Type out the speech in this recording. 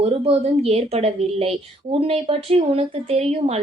ஒருபோதும் ஏற்படவில்லை. உன்னை பற்றி உனக்கு தெரியும்.